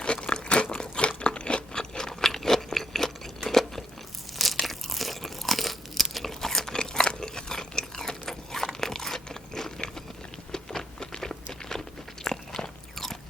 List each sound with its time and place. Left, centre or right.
0.0 s crunch: left; by 6.7 s centre
6.7 s a sound: centre
7.1 s chewing: left
8.2 s crunch: centre
10.5 s a sound: centre
11.7 s crunch: left
12.2 s biting: centre